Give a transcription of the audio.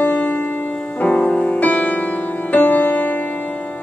(no speech)